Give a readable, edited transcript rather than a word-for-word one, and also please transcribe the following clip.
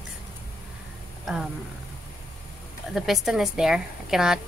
The piston is there. I cannot